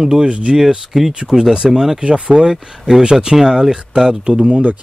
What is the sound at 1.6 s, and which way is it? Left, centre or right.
Speech, centre.